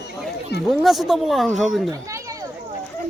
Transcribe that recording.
বঙ্গা সুতা বলা সবই না।